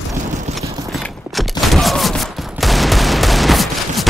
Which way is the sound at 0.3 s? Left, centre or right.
Right.